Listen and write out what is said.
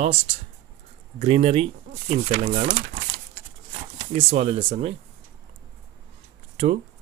Lost greenery in Telangana, इस वाले lesson में टू।